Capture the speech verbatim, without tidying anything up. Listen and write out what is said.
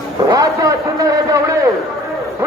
ராஜா சின்ன ராஜா.